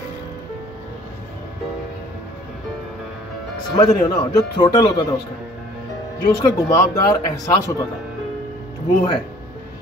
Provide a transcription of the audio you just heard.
समझ रहे हो ना, जो थ्रोटल होता था उसका, जो उसका घुमावदार एहसास होता था वो है।